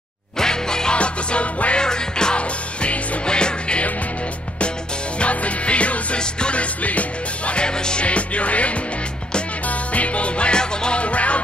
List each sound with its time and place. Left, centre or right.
0.4 s music: centre
0.9 s music: left
1.8 s music: centre
5.2 s music: left